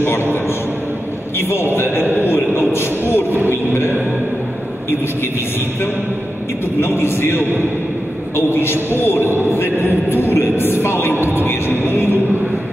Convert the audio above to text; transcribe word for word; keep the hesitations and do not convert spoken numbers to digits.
Portas e volta a pôr ao dispor de Coimbra e dos que a visitam, e por não dizê-lo, ao dispor da cultura que se fala em português no mundo.